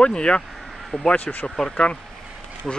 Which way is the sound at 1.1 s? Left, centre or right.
Left.